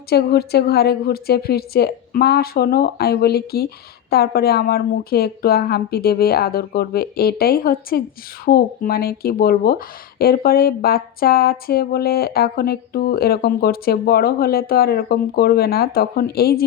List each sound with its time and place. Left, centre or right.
0.1 s speech: left